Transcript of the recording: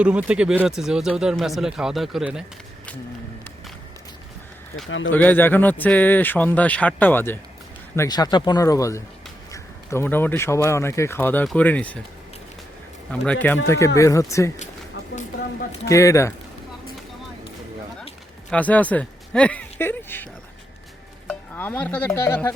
রুমের থেকে বের হচ্ছে যে ও যাবে তার মেসলে খাওয়া দাওয়া করে নেয়। তো গাইজ, এখন হচ্ছে সন্ধ্যা 7টা বাজে নাকি 7টা 15 বাজে। তো মোটামুটি সবাই অনেকে খাওয়া দাওয়া করে নিছে। আমরা ক্যাম্প থেকে বের হচ্ছি। কে এটা কাছে আছে? আমার কাছে টাকা।